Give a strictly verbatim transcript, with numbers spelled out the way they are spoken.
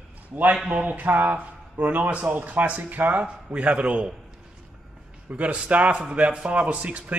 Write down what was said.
late model car, or a nice old classic car, we have it all. We've got a staff of about five or six people.